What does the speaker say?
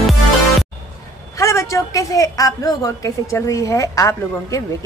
Hello बच्चों, कैसे हैं आप लोग और कैसे चल रही है आप लोगों के वेकेशन?